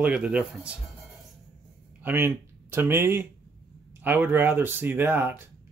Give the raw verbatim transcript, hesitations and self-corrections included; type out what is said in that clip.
Look at the difference. I mean, to me, I would rather see that.